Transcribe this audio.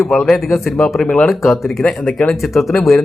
വളരെയധികം സിനിമാ പ്രേമികളാണ് കാത്തിരിക്കുന്നത്. എന്തൊക്കെയാണ് ചിത്രത്തിന് വരും.